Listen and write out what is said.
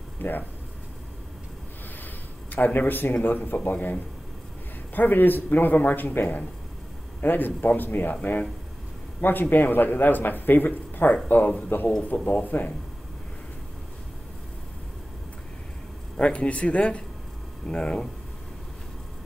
Yeah. I've never seen a Millikan football game. Part of it is we don't have a marching band. And that just bums me out, man. Marching band was like, that was my favorite part of the whole football thing. All right, can you see that? No.